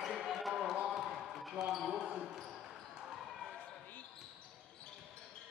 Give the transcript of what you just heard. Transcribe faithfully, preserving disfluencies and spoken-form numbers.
Six, Connor Locke and Sean Wilson.